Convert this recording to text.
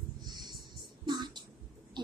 Not.